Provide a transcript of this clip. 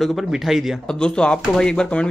के ऊपर बिठा ही दिया। अब दोस्तों आपको भाई एक बार कमेंट।